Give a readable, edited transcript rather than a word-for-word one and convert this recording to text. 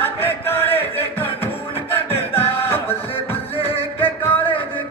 के काले जे कानून कढदा। बल्ले बल्ले के काले जे।